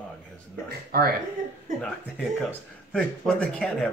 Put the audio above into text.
Has knocked Aria. Knocked the hiccups. What they can't have.